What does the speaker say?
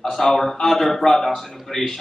as our other products and operations.